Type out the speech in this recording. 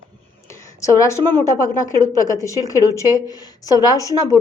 સૌરાષ્ટ્રમાં મોટાભાગના ખેડૂત પ્રગતિશીલ ખેડૂત છે. સૌરાષ્ટ્રના.